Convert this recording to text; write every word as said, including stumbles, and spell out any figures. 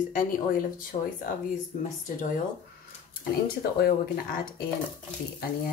Any oil of choice. I've used mustard oil. And into the oil we're gonna add in the onion.